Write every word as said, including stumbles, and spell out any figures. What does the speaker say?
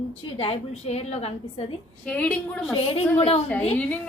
మంచి డైబుల్ షేడ్ లో కనిపిస్తుంది. షేడింగ్ కూడా. షేడింగ్ కూడా ఉంది. షైనింగ్.